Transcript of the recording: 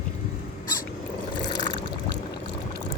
(no speech)